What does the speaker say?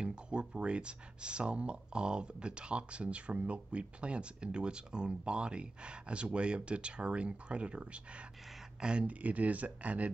Incorporates some of the toxins from milkweed plants into its own body as a way of deterring predators. And it is an